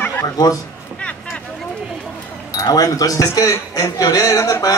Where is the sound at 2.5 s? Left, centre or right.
Left.